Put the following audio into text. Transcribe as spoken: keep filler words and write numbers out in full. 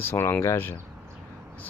Son langage.